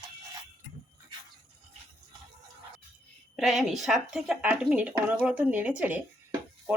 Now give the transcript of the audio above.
প্রায় আমি 7 থেকে 8 মিনিট অনবরত নেড়ে চেড়ে।